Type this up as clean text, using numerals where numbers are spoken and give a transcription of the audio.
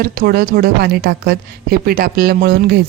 तर थोडं थोडं पाणी टाकत हे पीठ आपल्याला मळून घ्यायचं.